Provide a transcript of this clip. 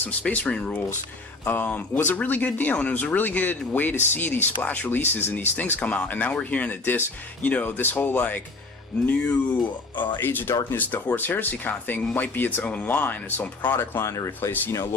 Some Space Marine rules was a really good deal, and it was a really good way to see these splash releases and these things come out. And now we're hearing that this, you know, this whole like new Age of Darkness, the Horus Heresy kind of thing might be its own line, its own product line to replace, you know,